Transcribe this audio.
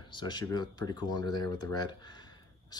So it should be pretty cool under there with the red.